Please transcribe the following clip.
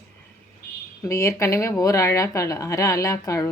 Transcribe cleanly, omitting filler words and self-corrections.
நம்ம ஏற்கனவே ஒரு அழாக்கு அரை அலாக்கு.